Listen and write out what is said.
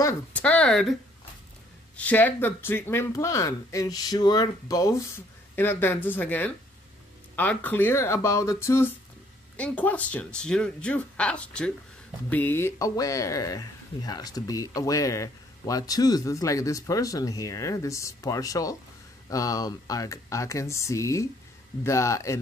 Third, check the treatment plan. Ensure both in a dentist again are clear about the tooth in questions. You have to be aware. You have to be aware what tooth is like this person here, this partial. I can see the